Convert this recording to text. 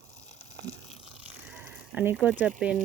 อันนี้ก็จะเป็น